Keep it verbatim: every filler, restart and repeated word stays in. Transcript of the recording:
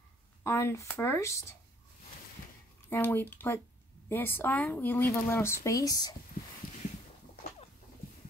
On first. Then we put this on. We leave a little space.